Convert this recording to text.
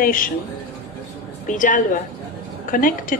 Station, Villalba, connected.